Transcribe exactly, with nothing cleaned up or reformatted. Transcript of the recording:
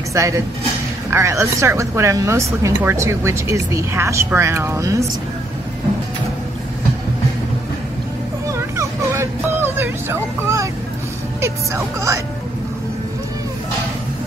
Excited. All right, let's start with what I'm most looking forward to, which is the hash browns. Oh, they're so good. Oh, they're so good. It's so good.